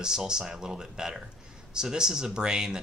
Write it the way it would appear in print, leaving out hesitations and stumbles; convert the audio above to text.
Sulci a little bit better. So this is a brain that